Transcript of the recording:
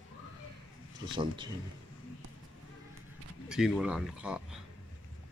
3 سنتين تين ولا عنقاء.